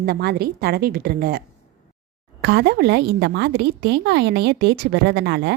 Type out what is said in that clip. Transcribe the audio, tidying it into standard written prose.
இந்த மாதிரி தடவி விட்டுருங்க. கதவுல இந்த மாதிரி தேங்காய் எண்ணெயை தேய்ச்சி விடுறதுனால.